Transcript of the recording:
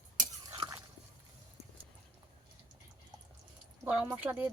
গরম মশলা দিয়ে।